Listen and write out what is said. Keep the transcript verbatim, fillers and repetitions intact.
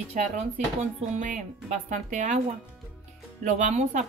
Chicharrón sí consume bastante agua. Lo vamos a